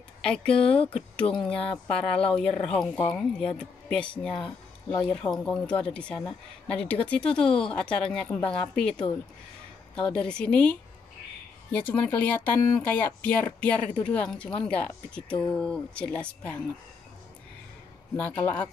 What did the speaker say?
Eagle, gedungnya para lawyer Hong Kong ya, the bestnya lawyer Hong Kong itu ada di sana. Nah, di dekat situ tuh acaranya kembang api itu. Kalau dari sini ya cuman kelihatan kayak biar-biar gitu doang, cuman nggak begitu jelas banget. Nah, kalau aku